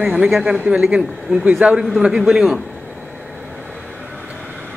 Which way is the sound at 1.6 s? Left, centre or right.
Right.